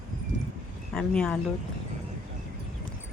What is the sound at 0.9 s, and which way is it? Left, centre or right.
Speech, centre.